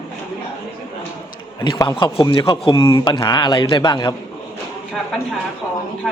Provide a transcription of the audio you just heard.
อันนี้ความครอบคลุมจะครอบคลุมปัญหาอะไรได้บ้างครับ ค่ะปัญหาของท